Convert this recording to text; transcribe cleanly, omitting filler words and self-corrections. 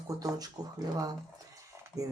В куточку хліва. Він.